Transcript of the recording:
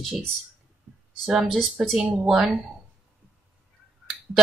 Stitches. So I'm just putting one.